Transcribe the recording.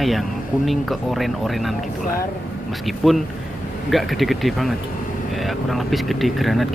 Yang kuning ke oren-orenan gitulah. Meskipun nggak gede-gede banget ya, kurang lebih segede granat.